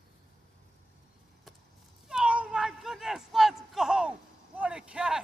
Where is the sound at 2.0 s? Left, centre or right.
Centre.